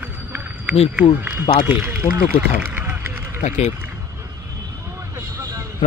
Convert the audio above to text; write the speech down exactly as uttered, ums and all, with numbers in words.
মিরপুর বাদে অন্য কোথাও তাকে।